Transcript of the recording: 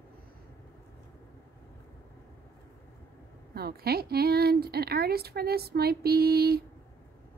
Okay, and an artist for this might be